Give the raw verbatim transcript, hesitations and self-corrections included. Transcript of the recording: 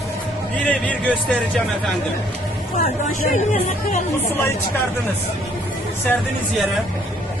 Birebir göstereceğim efendim. Pardon, şöyle yana koyalım. Pusulayı çıkardınız. Serdiniz yere.